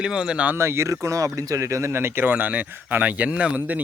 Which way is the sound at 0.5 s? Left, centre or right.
Right.